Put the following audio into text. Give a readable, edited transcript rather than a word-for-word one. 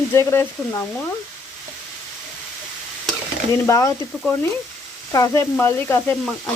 జీలకర్ర వేసుకుందాము. దీన్ని బాగా తిప్పుకొని కాసేపు మళ్ళీ కాసేపు.